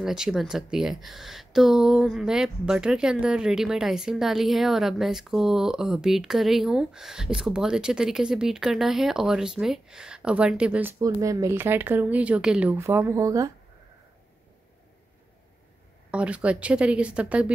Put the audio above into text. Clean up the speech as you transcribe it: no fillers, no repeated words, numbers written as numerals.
अच्छी बन सकती है। तो मैं बटर के अंदर रेडीमेड आइसिंग डाली है और अब मैं इसको बीट कर रही हूँ। इसको बहुत अच्छे तरीके से बीट करना है और इसमें 1 टेबलस्पून मैं मिल्क ऐड करूँगी जो कि लूक वार्म होगा और उसको अच्छे तरीके से तब तक।